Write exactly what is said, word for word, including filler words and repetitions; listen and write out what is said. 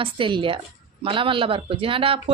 ಮಸ್ತ್ ಎಲ್ಯ ಮಲ್ಲ ಮಲ್ಲ ಬರ್ಪುಜಿ ಆಂಡ.